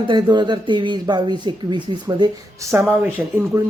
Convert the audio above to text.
नंतर हे 2023, 22, 21, 20मध्ये समावेशन, इन्क्लुडिंग.